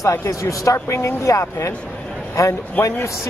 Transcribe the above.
Like is you start bringing the app in, and when you see